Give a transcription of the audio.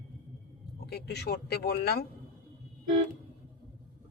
ওকে একটু সরতে বললাম।